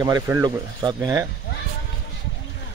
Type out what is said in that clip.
हमारे फ्रेंड लोग साथ में हैं।